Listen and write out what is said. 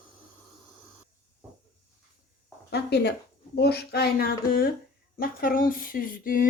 Bax belə boş qaynadı. Makaron süzdüm.